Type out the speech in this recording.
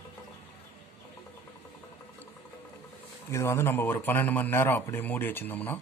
இது வந்து நம்ம ஒரு 12 மணி நேரம் அப்படியே மூடி வச்சிருந்தோம்னா.